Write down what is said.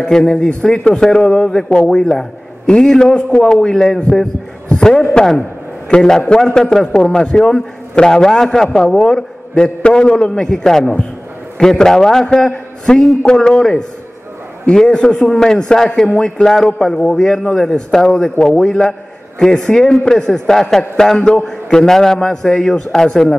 Que en el Distrito 02 de Coahuila y los coahuilenses sepan que la Cuarta Transformación trabaja a favor de todos los mexicanos, que trabaja sin colores. Y eso es un mensaje muy claro para el gobierno del estado de Coahuila, que siempre se está jactando que nada más ellos hacen las